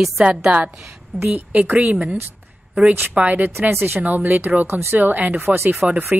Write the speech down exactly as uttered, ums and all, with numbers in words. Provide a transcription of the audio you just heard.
He said that the agreement reached by the Transitional Military Council and the Forces for the Free.